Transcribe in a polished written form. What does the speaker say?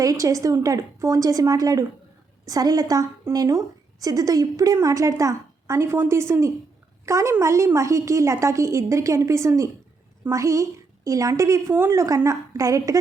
Wait చేస్తూ ఉంటాడు, phone చేసి మాట్లాడు. సరే లత, నేను సిద్ధుతో ఇప్పుడే మాట్లాడతా అని ఫోన్ తీస్తుంది. కానీ మళ్ళీ మహికి లతాకి ఇద్దరికి అనిపిస్తుంది, మహి ఇలాంటివి ఫోన్లో కన్నా డైరెక్ట్గా.